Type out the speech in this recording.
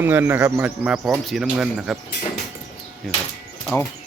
ำเงินนะครับ มาพร้อมสีน้ำเงินนะครับ นี่ครับ เอา